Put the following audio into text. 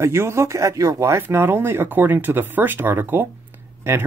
You look at your wife not only according to the first article and